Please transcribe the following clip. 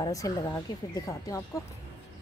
से लगा के फिर दिखाती हूँ आपको।